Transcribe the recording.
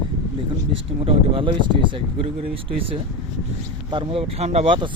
দেখুন বৃষ্টি মোটামুটি ভালো বৃষ্টি হয়েছে আর কি, ঘুরে ঘুরে বৃষ্টি হয়েছে, তার মধ্যে ঠান্ডা বাতাস।